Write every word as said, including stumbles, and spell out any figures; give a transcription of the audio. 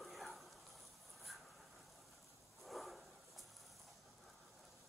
Yeah.